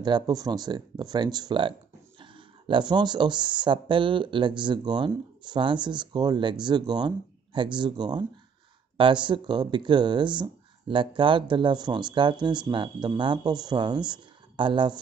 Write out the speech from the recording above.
Drapeau français, the French flag. La France s'appelle l'Hexagone. France is called l'Hexagone, hexagone, parce que, because la carte de la France, carte means map, the map of France à la.